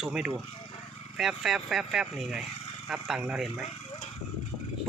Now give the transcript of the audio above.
ซูมให้ดู แฟบแฟบแฟบแฟบนี่ไง นับตังค์เราเห็นไหม